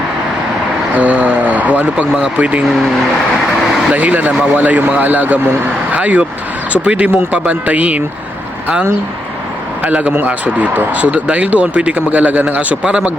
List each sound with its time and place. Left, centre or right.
0.9 s vehicle: right
2.4 s speech: right
3.9 s a man's voice: right
9.8 s speech: right